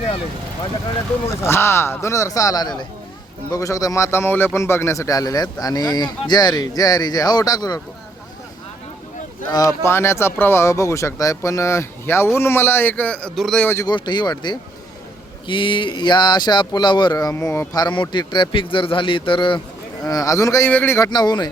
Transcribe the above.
माझ्याकडे 2 हा, 2006ला आलेलं आहे. बघू शकता, माता माऊल्या पण बघण्यासाठी आलेल्या आहेत. आणि जय हरी, जय हरी, जय. हो, टाकतो टाकतो. पाण्याचा प्रवाह बघू शकताय. पण ह्याहून मला एक दुर्दैवाची गोष्ट ही वाटते की या अशा पुलावर फार मोठी ट्रॅफिक जर झाली तर अजून काही वेगळी घटना होऊ नये.